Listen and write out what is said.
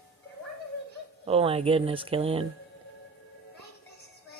Oh my goodness, Killian.